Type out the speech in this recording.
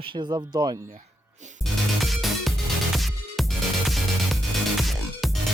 Завдання.